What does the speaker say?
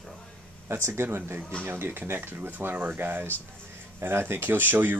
That's a good one to get connected with one of our guys, and I think he'll show you.